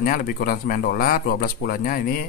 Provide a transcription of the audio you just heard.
Lebih kurang 9 dolar, 12 bulannya ini.